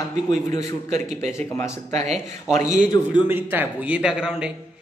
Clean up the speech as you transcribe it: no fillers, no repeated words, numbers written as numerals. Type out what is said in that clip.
भी कोई video shoot करके पैसे कमा सकता है। और ये जो वीडियो में दिखता है वो ये बैकग्राउंड है।